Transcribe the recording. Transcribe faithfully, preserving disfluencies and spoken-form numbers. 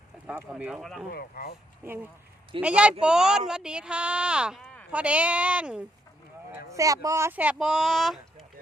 ครับข้าวเหนียว ยังไงแม่ยายโปนหวัดดีค่ะ พ่อแดง แสบบอแสบบอ